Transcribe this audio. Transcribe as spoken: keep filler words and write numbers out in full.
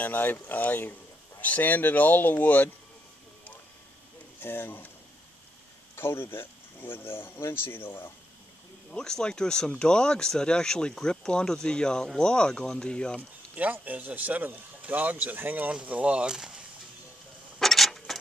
And I, I sanded all the wood and coated it with uh, linseed oil. Looks like there's some dogs that actually grip onto the uh, log on the... Um... Yeah, there's a set of dogs that hang onto the log.